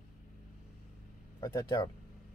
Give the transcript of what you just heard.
Write that down.